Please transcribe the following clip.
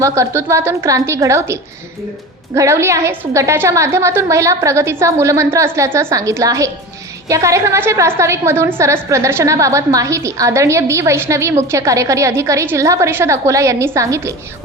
व कर्तृत्वातून क्रांती घडवली आहे. गटाच्या माध्यमातून महिला प्रगतीचा मूलमंत्र असल्याचं सांगितलं आहे. या कार्यक्रमाचे प्रास्ताविक मधून सरस प्रदर्शनाबाबत माहिती आदरणीय बी वैष्णवी, मुख्य कार्यकारी अधिकारी, जिल्हा परिषद अकोला यांनी सांगितले.